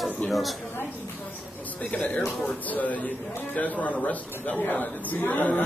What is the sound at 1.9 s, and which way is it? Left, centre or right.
A man's voice, left.